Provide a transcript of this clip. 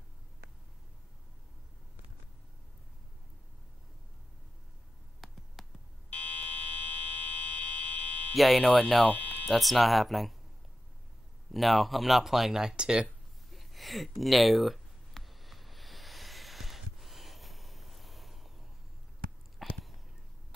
Yeah, you know what? No. That's not happening. No, I'm not playing night 2. No.